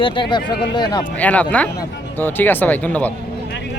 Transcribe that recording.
টাকা ব্যবসা করলে এনাফ। এনাফ না? তো ঠিক আছে ভাই, ধন্যবাদ।